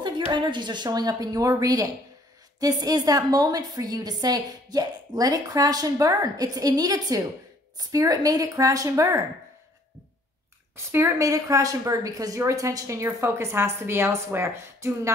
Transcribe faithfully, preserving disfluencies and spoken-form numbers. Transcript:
Of your energies are showing up in your reading. This is that moment for you to say, yeah, let it crash and burn. It's, it needed to. Spirit made it crash and burn. Spirit made it crash and burn because your attention and your focus has to be elsewhere. Do not.